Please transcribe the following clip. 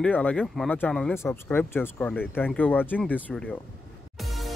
అలాగే మన ఛానల్ని సబ్స్క్రైబ్ చేసుకోండి. Thank you watching this video.